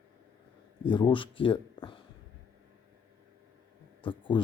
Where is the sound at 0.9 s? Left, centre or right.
Left.